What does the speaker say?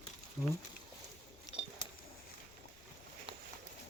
Oh.